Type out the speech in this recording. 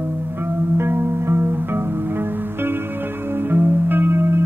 (no speech)